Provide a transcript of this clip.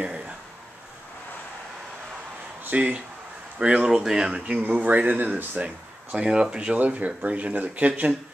Area. See, very little damage. You can move right into this thing. Clean it up as you live here. It brings you into the kitchen.